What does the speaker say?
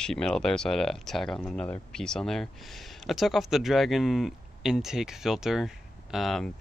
Sheet metal there, so I had to tack on another piece on there. I took off the Dragon intake filter.